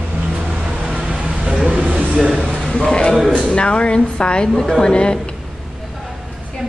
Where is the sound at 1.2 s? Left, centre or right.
Right.